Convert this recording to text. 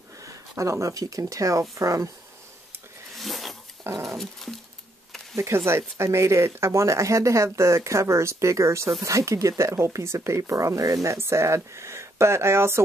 I don't know if you can tell from, because I made it, I had to have the covers bigger so that I could get that whole piece of paper on there. Isn't that sad? But I also